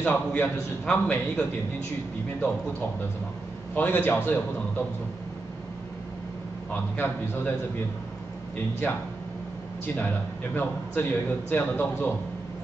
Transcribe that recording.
大不一样就是它每一个点进去里面都有不同的什么，同一个角色有不同的动作。好，你看，比如说在这边点一下进来了，有没有？这里有一个这样的动作。